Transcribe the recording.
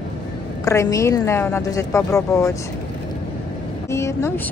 Карамельная, надо взять попробовать. И, ну и все.